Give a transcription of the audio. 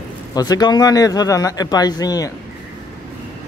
我是公共列车长的100。